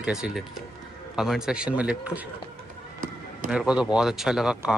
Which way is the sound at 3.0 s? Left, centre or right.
Right.